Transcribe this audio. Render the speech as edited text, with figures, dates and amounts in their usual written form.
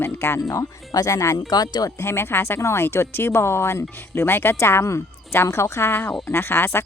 มือนกันเนาะเพราะฉะนั้นก็จดให้แม่ค้าสักหน่อยจดชื่อบอนหรือไม่ก็จำคร่าวๆนะคะสัก